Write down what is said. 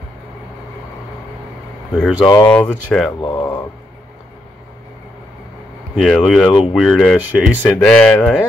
Here's all the chat log. Yeah, look at that little weird ass shit. He sent that.